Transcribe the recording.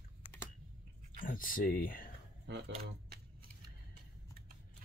Let's see. Uh-oh.